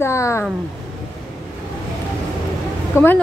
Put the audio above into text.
¿Cómo es el